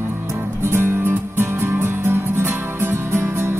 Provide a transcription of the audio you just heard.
(no speech)